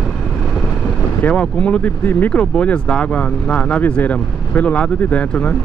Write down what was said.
Que é o acúmulo de microbolhas d'água na viseira, pelo lado de dentro, né?